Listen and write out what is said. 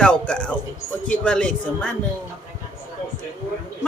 9ก็เอาบ่คิดว่าเลขสิมาหนึ่ง